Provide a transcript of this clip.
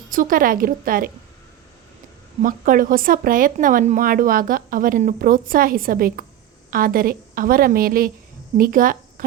ಉತ್ಸುಕರಾಗಿರುತ್ತಾರೆ. ಮಕ್ಕಳು ಹೊಸ ಪ್ರಯತ್ನವನ್ನು ಮಾಡುವಾಗ ಅವರನ್ನು ಪ್ರೋತ್ಸಾಹಿಸಬೇಕು, ಆದರೆ ಅವರ ಮೇಲೆ ನಿಗಾ.